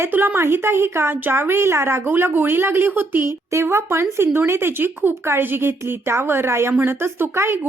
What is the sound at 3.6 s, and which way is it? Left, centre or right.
Speech, right.